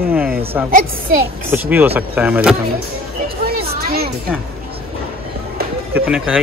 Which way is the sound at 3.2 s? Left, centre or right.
Right.